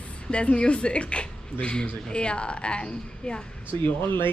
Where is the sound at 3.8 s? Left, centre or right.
Left.